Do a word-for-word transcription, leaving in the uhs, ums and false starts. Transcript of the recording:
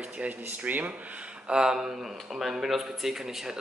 Kann ich nicht streamen. Ähm, und meinen Windows-P C kann ich halt